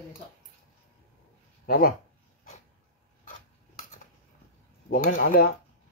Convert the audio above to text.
Besok. Apa? Suplemen ada.